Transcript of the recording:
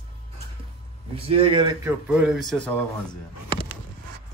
Müziğe gerek yok. Böyle bir ses alamaz ya.